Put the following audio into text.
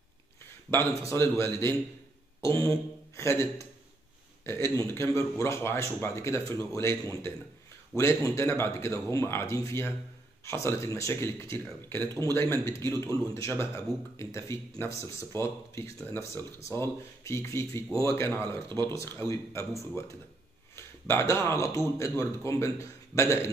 بعد انفصال الوالدين امه خدت ادموند كيمبر وراحوا عاشوا بعد كده في ولاية مونتانا. ولاية مونتانا بعد كده وهم قاعدين فيها حصلت المشاكل الكتير قوي. كانت امه دايما بتجيله تقول له انت شبه أبوك، انت فيك نفس الصفات، فيك نفس الخصال، فيك فيك فيك، وهو كان على ارتباط وثيق قوي بابوه في الوقت ده. بعدها على طول ادوارد كومبن بدأ.